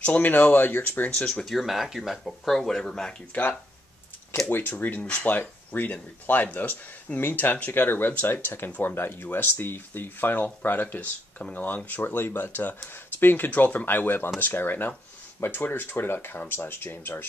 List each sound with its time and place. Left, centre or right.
0.0 s speech: left
1.1 s speech: centre
1.4 s speech: centre
4.5 s speech: left